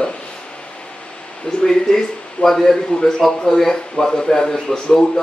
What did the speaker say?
Dus ik weet niet eens wanneer die groep is opgericht, wat er verder is besloten.